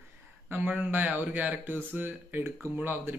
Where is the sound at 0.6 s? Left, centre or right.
Right.